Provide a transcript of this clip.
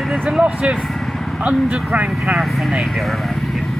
There's a lot of underground paraphernalia around here.